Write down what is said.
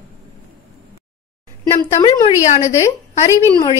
நம் தமிழ் மொழியானது அறிவின் மொழி.